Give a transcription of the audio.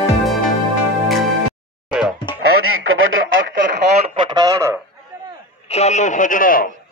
ہاں جی، کبڈر اختر خان پٹھان، چلو سجنا۔